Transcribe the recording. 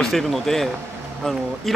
しているので、い